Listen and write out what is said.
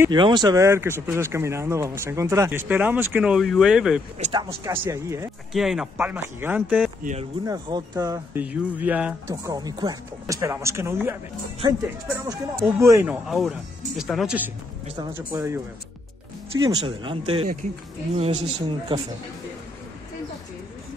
Y vamos a ver qué sorpresas caminando vamos a encontrar. Esperamos que no llueve. Estamos casi ahí, ¿eh? Aquí hay una palma gigante y alguna gota de lluvia tocó mi cuerpo. Esperamos que no llueve. Gente, esperamos que no. O bueno, ahora, esta noche sí. Esta noche puede llover. Seguimos adelante. Y aquí ese es un café.